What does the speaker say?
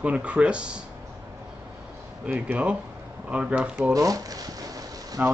Going to Chris. There you go. Autograph photo. Now